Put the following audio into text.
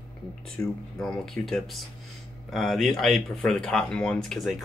Two normal Q-tips. I prefer the cotton ones because they